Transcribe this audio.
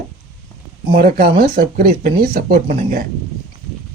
மறக்காமல் சப்ஸ்கிரைப் பண்ணி சப்போர்ட் பண்ணுங்கள்.